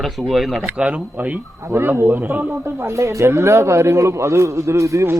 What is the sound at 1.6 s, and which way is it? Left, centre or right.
Speech, right.